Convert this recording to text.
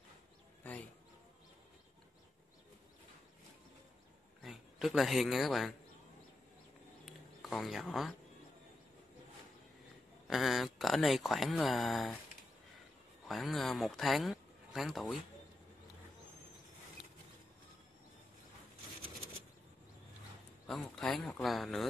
Đây. Đây, rất là hiền nha các bạn. Còn nhỏ. Cỡ này khoảng một tháng tuổi. Khoảng một tháng hoặc là nửa.